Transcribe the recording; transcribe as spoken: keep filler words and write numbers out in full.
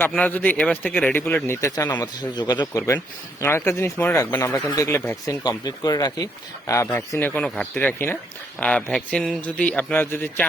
আপনারা যদি এবার থেকে রেডি বুলেট নিতে চান, আমাদের সাথে যোগাযোগ করবেন। আরেকটা জিনিস মনে রাখবেন, আমরা কিন্তু এগুলো ভ্যাকসিন কমপ্লিট করে রাখি, ভ্যাকসিনের কোনো ঘাটতি রাখি না। ভ্যাকসিন যদি আপনারা যদি চান।